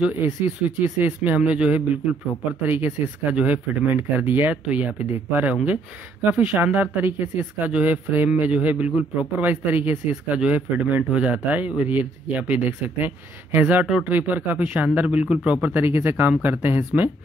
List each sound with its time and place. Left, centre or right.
0.7 s a man's voice: right